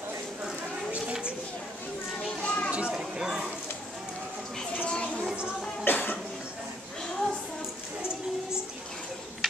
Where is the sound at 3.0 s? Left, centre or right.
Centre.